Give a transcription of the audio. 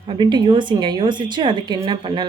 அப்படின்ட்டு யோசிங்க. யோசித்து அதுக்கு என்ன பண்ணலாம்.